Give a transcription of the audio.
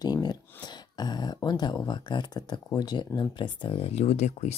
Primjer. Onda ova karta također nam predstavlja ljude koji